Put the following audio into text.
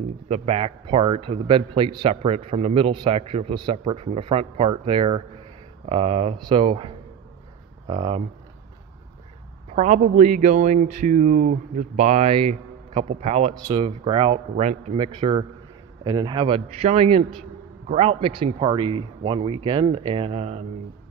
The back part of the bed plate separate from the middle section, was separate from the front part there. So probably going to just buy a couple pallets of grout, rent a mixer, and then have a giant grout mixing party one weekend and